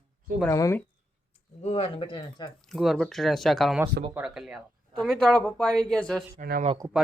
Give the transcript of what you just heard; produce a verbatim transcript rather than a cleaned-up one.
શું બનાવે મમ્મી? ગુવાર ને બટાટાનું શાક. ગુવાર બટાટાનું શાક. હાલો, મસ્ત બપોરા કરી હાલો. તો મિત્રો, હાલો, પપ્પા આવી ગયા છે અને અમારા કુપા.